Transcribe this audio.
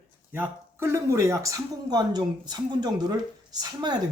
약 끓는 물에 약 3분 정도를 삶아야 됩니다.